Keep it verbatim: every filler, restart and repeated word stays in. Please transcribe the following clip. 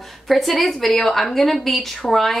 For today's video, I'm gonna be trying